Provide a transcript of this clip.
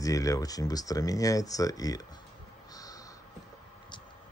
Изделие очень быстро меняется и.